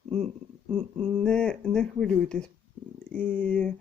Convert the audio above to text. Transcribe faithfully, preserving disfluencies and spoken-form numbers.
Не, не хвилюйтесь. І